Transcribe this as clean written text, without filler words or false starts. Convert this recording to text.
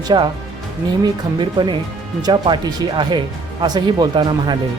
नेहमी खंबीरपणे तुमच्या पाठीशी आहे, असंही बोलताना म्हणाले.